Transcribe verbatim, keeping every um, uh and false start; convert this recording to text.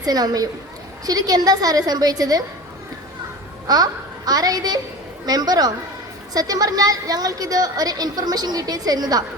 അച്ഛനും അമ്മയും. ശരിക്കും എന്താ സാറേ സംഭവിച്ചത്? ആ, ആരാ ഇത്? മെമ്പറോ? സത്യം പറഞ്ഞാൽ ഞങ്ങൾക്കിത് ഒരു ഇൻഫർമേഷൻ കിട്ടി ചെന്നതാ.